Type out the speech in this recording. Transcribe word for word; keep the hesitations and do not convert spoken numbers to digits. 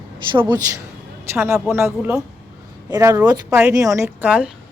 সবুজ ছানাপোনাগুলো, এরা রোদ পায়নি অনেক কাল।